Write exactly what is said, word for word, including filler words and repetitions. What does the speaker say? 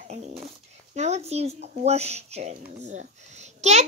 Anyway, now let's use questions. Get.